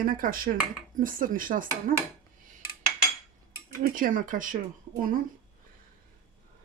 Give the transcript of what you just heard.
Yemek kaşığı mısır nişastamı, 3 yemek kaşığı unum.